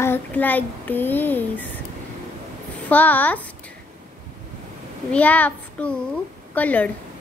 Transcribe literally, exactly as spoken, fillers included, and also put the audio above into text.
Like this. First, we have to color.